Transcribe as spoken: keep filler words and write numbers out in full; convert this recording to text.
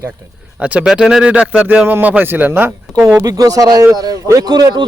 আচ্ছা, veterinary doctor দিয়ে মাপাইছিলেন না? কম অভিজ্ঞ ছাড়া একুরেট।